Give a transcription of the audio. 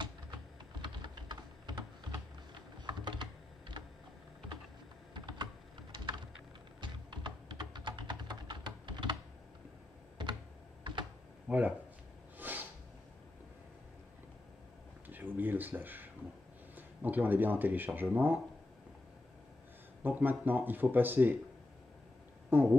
Voilà. J'ai oublié le slash. Bon. Donc là, on est bien en téléchargement. Donc maintenant, il faut passer en root.